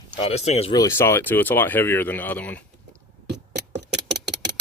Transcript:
This thing is really solid too. It's a lot heavier than the other one.